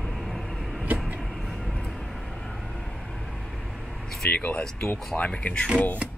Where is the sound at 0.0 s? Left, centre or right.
Centre.